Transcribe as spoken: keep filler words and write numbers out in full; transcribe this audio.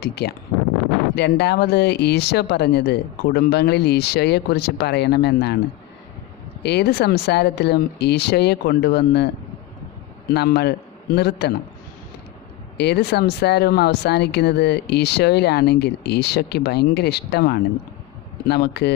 എത്തിക്കാം. രണ്ടാമത് ഈശോ പറഞ്ഞത് കുടുംബങ്ങളിൽ ഈശോയെക്കുറിച്ച് പറയണമെന്നാണ്. ഏത് സംസാരത്തിലും ഈശോയെ കൊണ്ടുവന്ന് നമ്മൾ നിർത്തണം. ഏത് സംസാരവും അവസാനിക്കുന്നത് ഈശോയിലാണെങ്കിൽ ഈശോയ്ക്ക് ഭയങ്കര ഇഷ്ടമാണെന്ന് നമുക്ക്.